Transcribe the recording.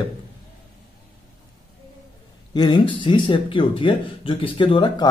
ये रिंग सी शेप की होती है जो किसके द्वारा?